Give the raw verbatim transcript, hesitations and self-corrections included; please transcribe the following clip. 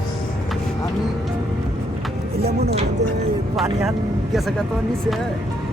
আমি এলে মনে হয় যে পানি হান গেছে গা তো নিচে।